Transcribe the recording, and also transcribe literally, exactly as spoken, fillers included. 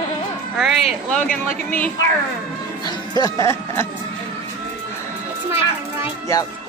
All right, Logan, look at me. It's my turn, right? Yep.